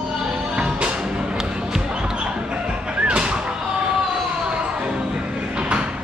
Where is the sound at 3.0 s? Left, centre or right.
Right.